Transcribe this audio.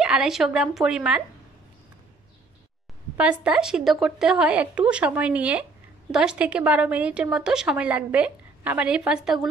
250 গ্রাম পরিমাণ। পাস্তা সিদ্ধ করতে হয় একটু সময় নিয়ে, 10 থেকে 12 মিনিটের মতো সময় লাগবে। আমার এই পাস্তাগুলো।